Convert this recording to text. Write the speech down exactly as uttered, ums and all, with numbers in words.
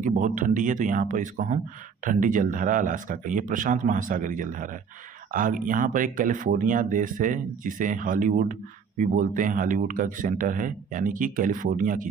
बहुत ठंडी है, तो यहाँ पर इसको हम ठंडी जलधारा अलास्का कहेंगे। ये प्रशांत महासागरीय जलधारा है। आग यहाँ पर एक कैलिफोर्निया देश है जिसे हॉलीवुड भी बोलते हैं, हॉलीवुड का सेंटर है, यानी कि कैलिफोर्निया की।